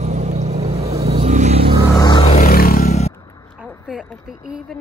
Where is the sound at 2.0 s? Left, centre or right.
Centre.